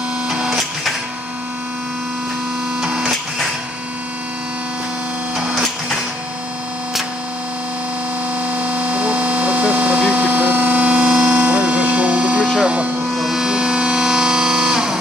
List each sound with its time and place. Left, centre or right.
0.3 s printer: centre
2.8 s printer: centre
5.3 s printer: centre
8.4 s a sound: right
13.1 s music: centre